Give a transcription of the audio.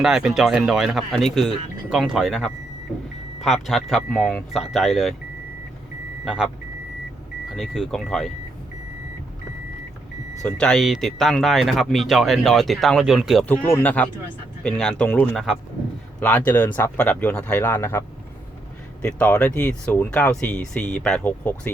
ได้เป็นจอ Android นะครับ อันนี้คือกล้องถอยนะครับ ภาพชัดครับมองสะใจเลยนะครับ อันนี้คือกล้องถอย สนใจติดตั้งได้นะครับ มีจอ Android ติดตั้งรถยนต์เกือบทุกรุ่นนะครับ เป็นงานตรงรุ่นนะครับ ร้านเจริญทรัพย์ประดับยนต์หทัยราษฎร์นะครับ ติดต่อได้ที่ 09448664